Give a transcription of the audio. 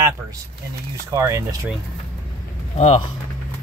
Rappers in the used car industry. Oh.